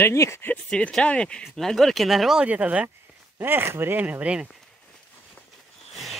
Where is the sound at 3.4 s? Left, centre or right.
Right.